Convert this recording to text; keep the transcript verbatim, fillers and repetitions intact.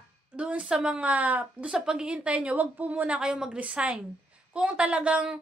Doon sa mga, doon sa pag-iintay nyo, wag po muna kayo mag-resign. Kung talagang